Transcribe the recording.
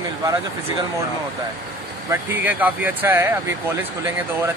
मिल पा रहा जो फिजिकल मोड में होता है। बट ठीक है, काफ़ी अच्छा है। अभी कॉलेज खुलेंगे तो और।